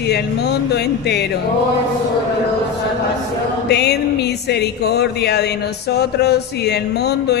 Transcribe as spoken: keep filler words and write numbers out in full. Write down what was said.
Y del mundo entero. Por su dolorosa pasión. Ten misericordia de nosotros y del mundo.